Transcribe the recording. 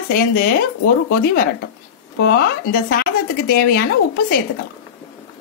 சேர்ந்து ஒரு கொதி வரட்டும். இப்போ இந்த சாதத்துக்கு தேவையான உப்பு சேர்த்துக்கலாம்.